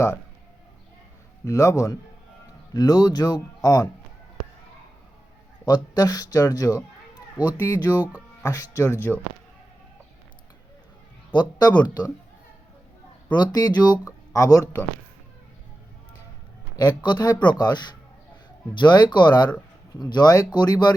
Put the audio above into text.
লবণ, লো যোগ অন। অত্যাশ্চর্য, অতিযোগ আশ্চর্য। প্রত্যাবর্তন, প্রতিযোগ আবর্তন। এক কথায় প্রকাশ, জয় করার, জয় করিবার।